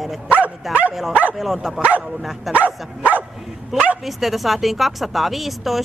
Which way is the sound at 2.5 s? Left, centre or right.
Right.